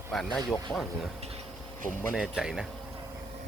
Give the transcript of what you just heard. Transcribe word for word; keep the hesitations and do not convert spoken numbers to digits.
บ้านนายกว่าเหรอ ผมไม่แน่ใจนะ